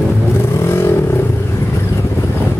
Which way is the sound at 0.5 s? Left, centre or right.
Left.